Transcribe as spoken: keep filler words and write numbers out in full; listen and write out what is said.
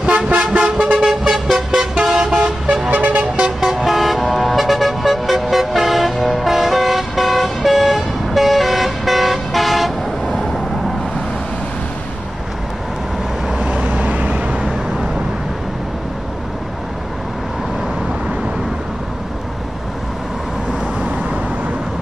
(no speech)